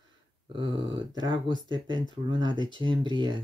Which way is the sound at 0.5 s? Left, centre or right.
Centre.